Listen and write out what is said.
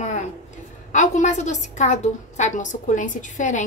Algo mais adocicado, sabe? Uma suculência diferente.